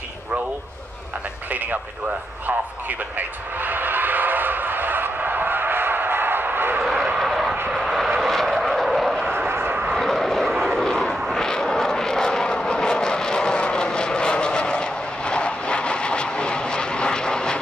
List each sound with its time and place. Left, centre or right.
2.4 s a sound: right
6.8 s vehicle: centre
9.5 s vehicle: right
9.9 s vehicle: centre